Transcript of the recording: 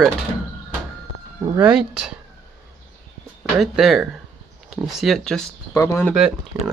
Right there. Can you see it just bubbling a bit? Here,